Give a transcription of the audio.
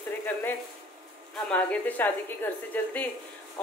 करने हम आ गए थे शादी के घर से जल्दी।